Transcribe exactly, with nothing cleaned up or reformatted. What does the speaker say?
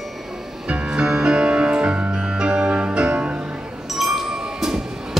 (no speech)